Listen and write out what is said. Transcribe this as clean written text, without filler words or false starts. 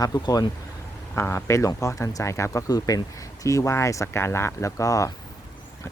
ครับทุกคน เป็นหลวงพ่อทันใจครับ ก็คือเป็นที่ไหว้สักการะแล้วก็